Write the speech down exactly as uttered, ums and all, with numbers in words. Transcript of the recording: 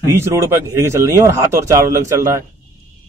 बीच road पर घेर के चल रही है और हाथ और चारों लग चल रहा है।